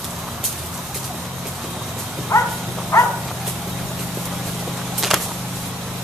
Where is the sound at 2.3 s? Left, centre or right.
Left.